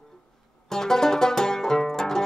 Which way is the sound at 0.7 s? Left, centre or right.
Centre.